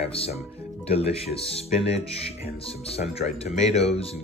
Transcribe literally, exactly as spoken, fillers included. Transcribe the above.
Have some delicious spinach and some sun-dried tomatoes and